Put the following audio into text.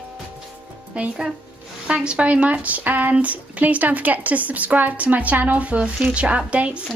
There you go. Thanks very much, and please don't forget to subscribe to my channel for future updates.